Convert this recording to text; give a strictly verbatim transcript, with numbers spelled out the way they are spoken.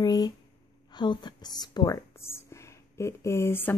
Health Sports. It is something.